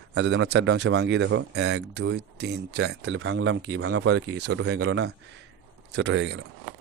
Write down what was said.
আর যদি আমরা চারটা অংশে ভাঙি, দেখো 1 2 3 4, তাহলে ভাঙলাম কি, ভাঙা পরে কি ছোটো হয়ে গেল না, ছোটো হয়ে গেল।